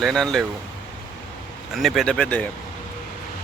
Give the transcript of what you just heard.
లేనని లేవు, అన్నీ పెద్ద పెద్ద.